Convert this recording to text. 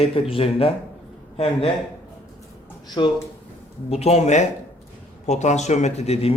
JFET üzerinden hem de şu buton ve potansiyometre dediğimiz.